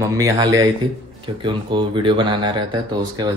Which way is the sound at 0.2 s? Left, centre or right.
Centre.